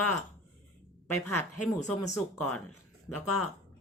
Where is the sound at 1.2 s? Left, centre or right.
Left.